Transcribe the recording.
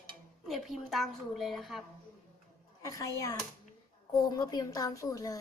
เนี่ยพิมพ์ตามสูตรเลยนะครับ ถ้าใครอยากโกงก็พิมพ์ตามสูตรเลย